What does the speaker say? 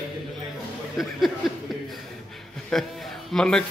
Man nag.